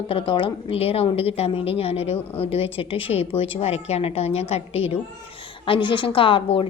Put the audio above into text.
അത്രത്തോളം വലിയ റൗണ്ട് കിട്ടാൻ വേണ്ടി ഞാനൊരു ഇത് വെച്ചിട്ട് ഷേപ്പ് വെച്ച് വരയ്ക്കുകയാണ് കേട്ടോ. ഞാൻ കട്ട് ചെയ്തു. അതിനുശേഷം കാർഡ്ബോർഡ്.